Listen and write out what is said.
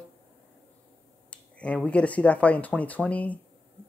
And we get to see that fight in 2020.